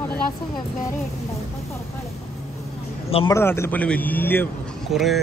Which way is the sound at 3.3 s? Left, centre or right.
Centre.